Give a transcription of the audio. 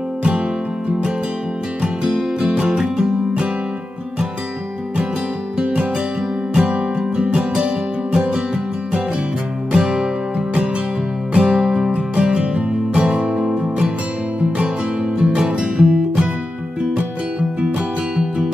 (no speech)